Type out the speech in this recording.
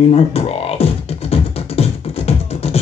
Broth.